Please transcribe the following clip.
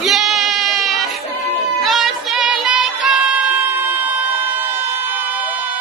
Yeah!